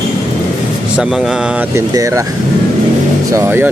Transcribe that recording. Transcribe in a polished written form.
Sa mga tindera. So, ayun.